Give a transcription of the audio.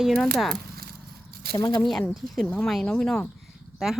อยู่เนาะจ้ะ แต่มันก็มีอันที่ขึ้นมาใหม่เนาะพี่น้อง แต่